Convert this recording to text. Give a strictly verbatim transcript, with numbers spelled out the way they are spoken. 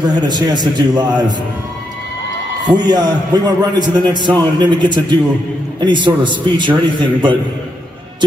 Ever had a chance to do live. We, uh, we went right into the next song. I didn't even get to do any sort of speech or anything, but.